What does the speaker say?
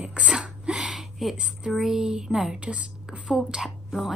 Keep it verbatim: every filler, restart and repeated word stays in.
It's three, no, just four, ten, well,